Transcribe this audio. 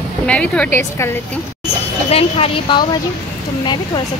मैं भी थोड़ा टेस्ट कर लेती हूँ। सुजैन खा रही है पाव भाजी, तो मैं भी थोड़ा सा।